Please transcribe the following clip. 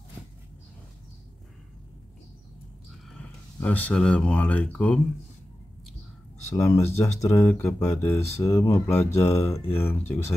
Assalamualaikum. Selamat sejahtera kepada semua pelajar yang cikgu.